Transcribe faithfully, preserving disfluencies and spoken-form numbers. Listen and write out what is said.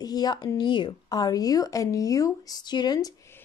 هي new. Are you a new student?